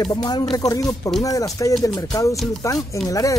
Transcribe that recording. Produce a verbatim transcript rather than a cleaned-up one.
Vamos a dar un recorrido por una de las calles del mercado de Usulután en el área de